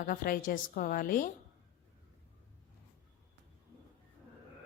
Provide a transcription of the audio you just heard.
బాగా ఫ్రై చేసుకోవాలి.